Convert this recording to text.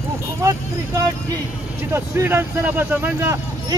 حکومت ریکارډ کړي چې د سویډن سره به زمونږ.